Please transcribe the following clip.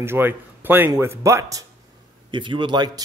Enjoy playing with. But if you would like